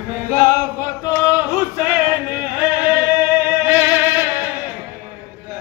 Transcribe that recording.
मेरा तो हुसैन है।